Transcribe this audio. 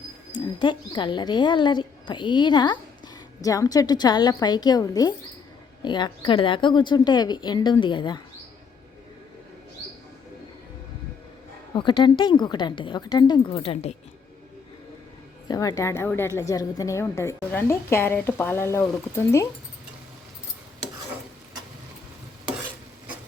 అంతే, అల్లరే అల్లరి. పైన జామ చెట్టు చాలా పైకే ఉంది, ఇక అక్కడ దాకా కూర్చుంటే అవి ఎండ ఉంది కదా, ఒకటంటే ఇంకొకటి అంటది, ఒకటంటే ఇంకొకటి అంటే, ఇక వాటి హడావుడి అట్లా జరుగుతూనే ఉంటుంది. చూడండి, క్యారెట్ పాలల్లో ఉడుకుతుంది.